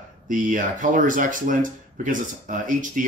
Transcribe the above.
The color is excellent because it's HD.